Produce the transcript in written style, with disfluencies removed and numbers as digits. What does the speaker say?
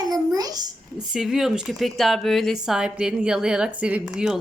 Yalamış. Seviyormuş. Köpekler böyle sahiplerini yalayarak sevebiliyorlar.